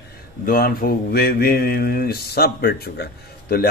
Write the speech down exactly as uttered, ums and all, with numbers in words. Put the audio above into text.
दीवान फूक वे वे, वे, वे सब पिट चुका है। तो।